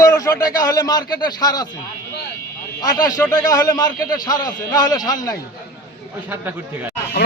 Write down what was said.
1500 টাকা হলে মার্কেটে সার আছে, 2800 টাকা হলে মার্কেটে সার আছে, না হলে সার নাই। ওই সারটা করতে।